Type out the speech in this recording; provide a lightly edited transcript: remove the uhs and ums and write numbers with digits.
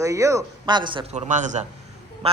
यो माग सर, थोडं माग जा.